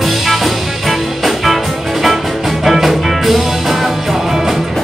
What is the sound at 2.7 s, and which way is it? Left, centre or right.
Music, centre.